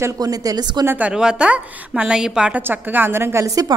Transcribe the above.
కొన్ని తెలుసుకున్న తరువాత మళ్ళీ ఈ పాట చక్కగా అందరం కలిసి.